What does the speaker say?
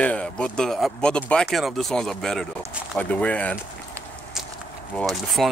Yeah, but the back end of this ones are better though, like the rear end. But like the front.